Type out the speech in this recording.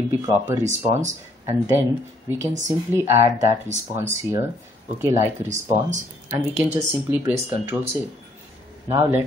Be proper response, and then we can simply add that response here, okay, like response, and we can just simply press Ctrl save. Now